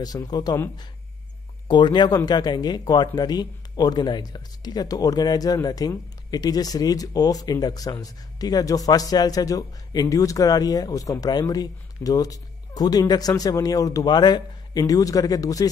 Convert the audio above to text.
को, तो हम कॉर्निया को हम क्या कहेंगे, क्वार्टनरी ऑर्गेनाइजर्स। ठीक है, तो organizer nothing, it is a series of inductions. ठीक है, जो फर्स्ट सेल्स है जो इंड्यूस करा रही है उसको हम प्राइमरी, जो खुद इंडक्शन से बनी है और दोबारा इंड्यूस करके दूसरी।